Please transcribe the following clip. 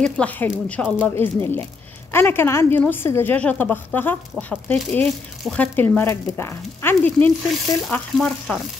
يطلع حلو ان شاء الله بإذن الله. أنا كان عندي نص دجاجه طبختها وحطيت إيه وخدت المرق بتاعها. عندي 2 فلفل أحمر حار.